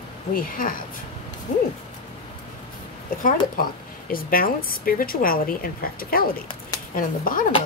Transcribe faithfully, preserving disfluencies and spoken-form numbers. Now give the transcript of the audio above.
We have, ooh, the card that popped is Balance, Spirituality, and Practicality. And on the bottom of